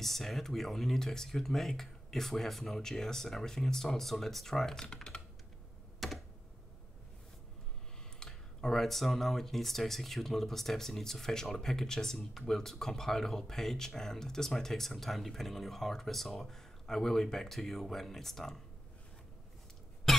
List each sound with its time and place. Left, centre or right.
0.0 s speech: centre
6.0 s computer keyboard: centre
8.2 s speech: centre
20.1 s cough: centre